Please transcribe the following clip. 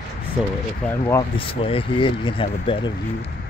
So if I walk this way here, you can have a better view.